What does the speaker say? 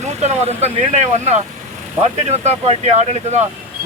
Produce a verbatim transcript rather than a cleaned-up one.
ನೂತನವಾದಂಥ ನಿರ್ಣಯವನ್ನು ಭಾರತೀಯ ಜನತಾ ಪಾರ್ಟಿಯ ಆಡಳಿತದ.